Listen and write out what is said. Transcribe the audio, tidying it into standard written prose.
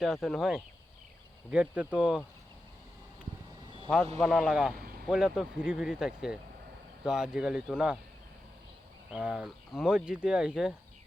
Ase nohoi, gate te to first bana laga, poila to free free thakise. To ajikali to na, moi jitia ahise.